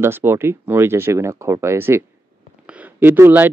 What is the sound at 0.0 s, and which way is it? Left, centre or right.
Speech, right.